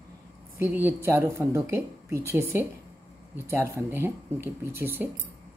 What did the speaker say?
फिर ये चारों फंदों के पीछे से, ये चार फंदे हैं इनके पीछे से।